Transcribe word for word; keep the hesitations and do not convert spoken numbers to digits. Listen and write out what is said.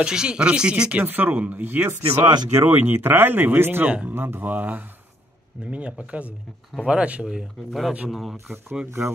Расхитительница рун. Если Срун? Ваш герой нейтральный, На меня. выстрел На два. На меня показывай. Поворачивай ее. Какое говно, какое говно.